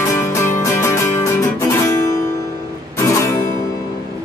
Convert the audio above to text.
(no speech)